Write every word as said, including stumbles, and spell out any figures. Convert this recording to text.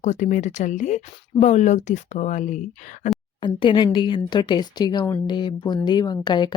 కొత్తిమీర చల్లి బౌల్లోకి తీసుకోవాలి. అంతేనండి, ఎంతో టేస్టీగా ఉండే బూందీ వంకాయ.